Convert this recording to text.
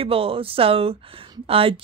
So I